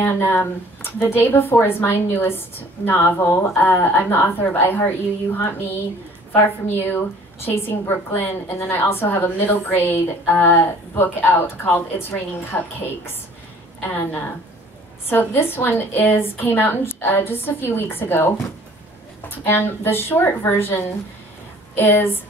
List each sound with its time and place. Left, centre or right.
0.1 s a woman's voice: left
13.7 s a woman's voice: left